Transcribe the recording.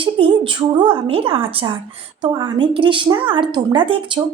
Recipe ঝুড়ো আমের আচার। তো আমি কৃষ্ণা, আর তোমরা দেখছো।